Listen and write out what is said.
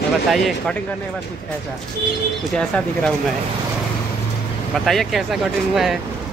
बताइए कटिंग करने के बाद कुछ ऐसा दिख रहा हूँ मैं। बताइए कैसा कटिंग हुआ है।